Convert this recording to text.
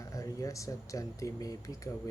ariyasaccanti me bhikkhave